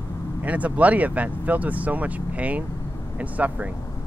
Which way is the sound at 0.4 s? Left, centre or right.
Centre.